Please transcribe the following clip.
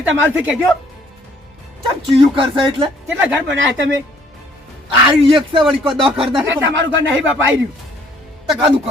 તમારું છે કેજો. ચમ ચીયું કરશે એટલે? કેટલા ઘર બનાવ્યા તમે? આરી એક છે વળી કોઈ દહ કર એટલે તમારું ઘર નહીં બાપા, આવી રહ્યું. તકાનું.